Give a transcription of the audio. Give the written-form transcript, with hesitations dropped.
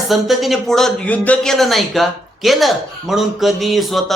संततीने पुढं युद्ध केलं नाही का? केलं. म्हणून कधी स्वतः.